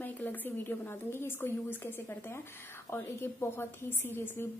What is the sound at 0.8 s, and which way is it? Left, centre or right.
A woman's voice, left.